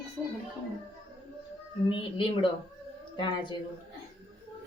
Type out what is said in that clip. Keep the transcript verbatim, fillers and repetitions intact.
મી લીમડો, ધાણા જીરું.